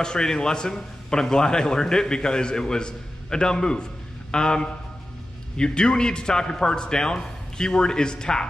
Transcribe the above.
Frustrating lesson, but I'm glad I learned it because it was a dumb move. You do need to tap your parts down. Keyword is tap.